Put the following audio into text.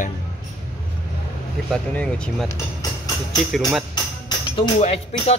Iki batune nggo jimat. Siji dirumat. Tunggu HP.